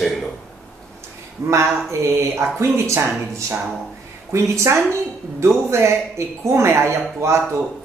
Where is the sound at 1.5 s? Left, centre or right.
Right.